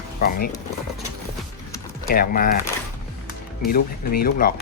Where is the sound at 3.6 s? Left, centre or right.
Left.